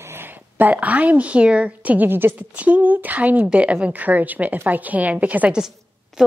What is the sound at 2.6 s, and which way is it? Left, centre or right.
A woman's voice, right.